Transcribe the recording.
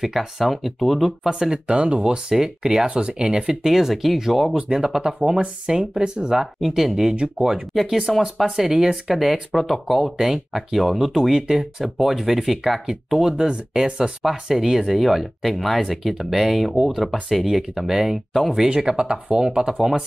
Verificação e tudo, facilitando você criar suas NFTs aqui, jogos dentro da plataforma sem precisar entender de código. E aqui são as parcerias que a DEX Protocol tem aqui, ó, no Twitter. Você pode verificar aqui todas essas parcerias aí, olha, tem mais aqui também, outra parceria aqui também. Então veja que a plataforma é uma plataforma